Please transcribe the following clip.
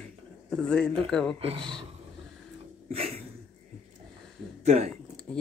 За еду кого хочешь. Дай.